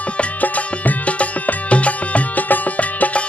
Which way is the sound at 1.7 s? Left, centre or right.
Left.